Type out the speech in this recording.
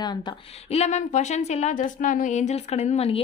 ಅಂತ. ಇಲ್ಲ ma'am, questions ಇಲ್ಲ, ಜಸ್ಟ್ ನಾನು ಏಂಜಲ್ಸ್ ಕಡೆಯಿಂದ ನನಗೆ.